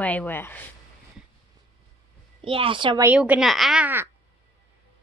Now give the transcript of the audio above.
Away with. Yeah, so are you gonna ah?